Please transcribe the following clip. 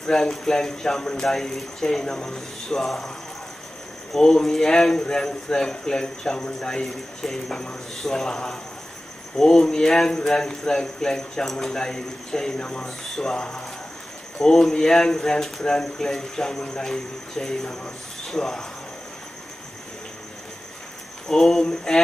Rang Klang Chamundai Vichai Namah Swaha. Om Yang Rang Krang Klang Chamundai Vichai Namah Swaha. Om Yang Rang Krang Klang Chamundai Vichai Namah Swaha. Om Yang Rang Krang Klang Chamundai Vichai Namah Swaha. Om.